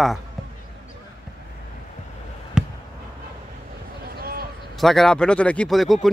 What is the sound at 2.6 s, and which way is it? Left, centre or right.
Fireworks, centre.